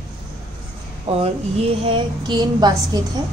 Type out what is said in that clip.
और ये है केन बास्केट है।